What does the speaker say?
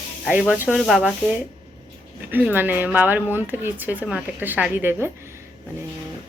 আর এবছর বাবাকে মানে বাবার মন থেকে ইচ্ছে হয়েছে মাকে একটা শাড়ি দেবে, মানে।